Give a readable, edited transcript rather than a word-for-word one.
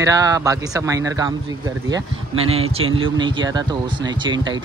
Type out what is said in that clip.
मेरा बाकी सब माइनर काम भी कर दिया। मैंने चेन ल्यूब नहीं किया था तो उसने चेन टाइट।